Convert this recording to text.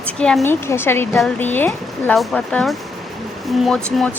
আজকে আমি খেসারির ডাল দিয়ে লাউ পাতার মোচমোচে।